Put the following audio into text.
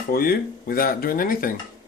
for you without doing anything.